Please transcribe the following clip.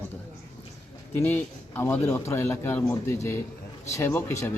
তিনি আমাদের অত্র এলাকার মধ্যে যে সেবক হিসাবে।